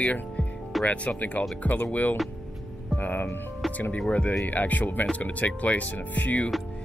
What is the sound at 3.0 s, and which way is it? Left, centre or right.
Music, left.